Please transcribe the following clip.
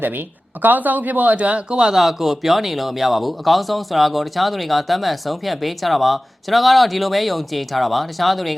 သက်ပြီးအကောင်းဆုံးဖြစ်ဖို့အတွက်ကိုယ့်ဘာသာကိုပြောနေလို့မရပါဘူး။အကောင်းဆုံးဆိုတာကိုတခြားသူတွေကသတ်မှတ်ဆုံးဖြတ်ပေးကြတာပါ။ကျွန်တော်ကတော့ဒီလိုပဲယုံကြည်ထားတာပါ။တခြားသူတွေ